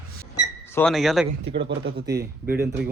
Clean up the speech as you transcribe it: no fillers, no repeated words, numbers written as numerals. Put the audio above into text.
सोने गेला की तिकडं परत आता ते बेड यंत्र घेऊन.